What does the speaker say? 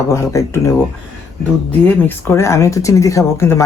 হালকা একটু নেবো, দুধ দিয়ে মিক্স করে। আমি একটু চিনি দিয়ে খাবো, কিন্তু।